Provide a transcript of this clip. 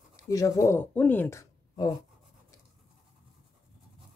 E já vou, ó, unindo, ó.